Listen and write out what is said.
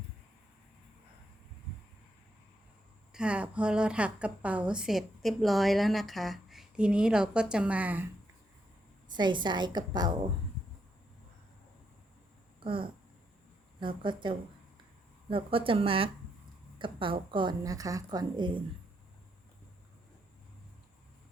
ค่ะพอเราถักกระเป๋าเสร็จเรียบร้อยแล้วนะคะ ทีนี้เราก็จะมา ใส่สายกระเป๋า ก็ เราก็จะมาร์ก กระเป๋าก่อนนะคะ ก่อนอื่น